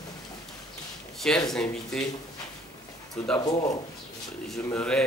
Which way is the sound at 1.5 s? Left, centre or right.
Centre.